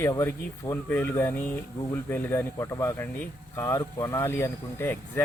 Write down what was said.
ఎవరికి ఫోన్పేలు కానీ గూగుల్ పేలు కానీ కొట్టబాకండి. కారు కొనాలి అనుకుంటే ఎగ్జాక్ట్.